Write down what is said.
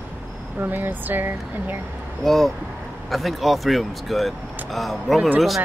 Roman Rooster, and here. Well, I think all three of them's good. Roman Rooster.